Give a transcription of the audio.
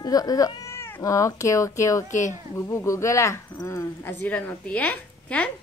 Duduk, duduk. Okey. Bubu good girl lah. Azira naughty eh. Kan?